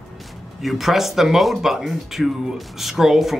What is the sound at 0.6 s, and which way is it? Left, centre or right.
Speech, centre.